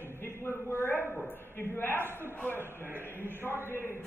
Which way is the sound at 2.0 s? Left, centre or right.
Right.